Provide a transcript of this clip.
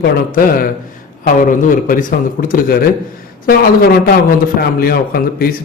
படத்தை அவர் வந்து ஒரு பரிசாக வந்து கொடுத்துருக்காரு. ஸோ அதுக்கப்புறமேட்டா அவங்க வந்து ஃபேமிலியாக உட்காந்து பேசி.